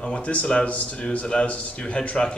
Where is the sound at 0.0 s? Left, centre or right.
Left.